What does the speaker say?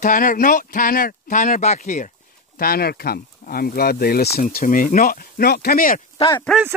Tanner, no, Tanner, Tanner back here. Tanner, come. I'm glad they listened to me. No, no, come here. Princess.